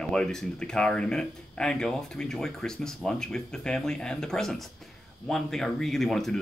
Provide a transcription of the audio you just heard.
I'll load this into the car in a minute and go off to enjoy Christmas lunch with the family and the presents. One thing I really wanted to do